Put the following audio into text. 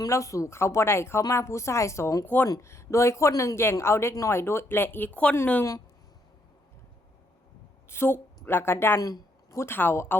ลาวสู้เขาบ่ได้ เขามาผู้ชายสองคน โดยคนหนึ่งแย่งเอาเด็กน้อย และอีกคนหนึ่งซุกแล้วก็ดันผู้เฒ่าเอา